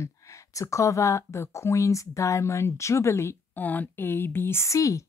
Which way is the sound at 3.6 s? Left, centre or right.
Left.